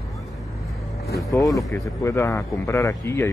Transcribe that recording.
Pues todo lo que se pueda comprar aquí, hay